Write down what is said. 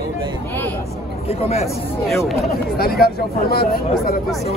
Quem começa? Eu. Tá ligado já o formato? Prestar atenção.